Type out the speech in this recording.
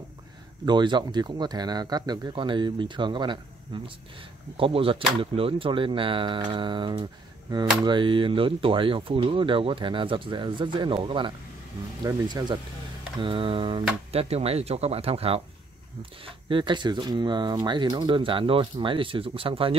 Đồi rộng thì cũng có thể là cắt được cái con này bình thường các bạn ạ. Có bộ giật trợ lực lớn cho nên là người lớn tuổi hoặc phụ nữ đều có thể là giật rất dễ nổ các bạn ạ. Đây mình sẽ giật test tiếng máy để cho các bạn tham khảo. Cái cách sử dụng máy thì nó cũng đơn giản thôi. Máy thì sử dụng xăng pha nhớt.